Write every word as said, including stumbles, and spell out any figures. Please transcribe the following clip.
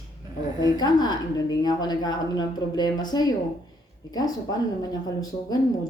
Okay ka nga, hindi nga ako nagkakaroon ng problema sa'yo. Eh kaso, paano naman yung kalusugan mo?